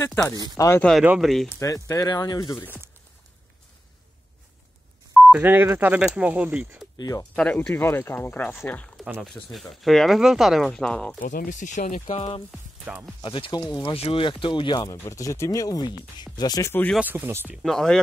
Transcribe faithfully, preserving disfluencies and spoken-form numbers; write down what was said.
Tady. Ale to je dobrý. To je, to je reálně už dobrý. Takže někde tady bys mohl být. Jo. Tady u té vody, kámo, krásně. Ano, přesně tak. Já bych byl tady možná, no. Potom bys si šel někam tam. A teď uvažuji, jak to uděláme, protože ty mě uvidíš. Začneš používat schopnosti. No ale.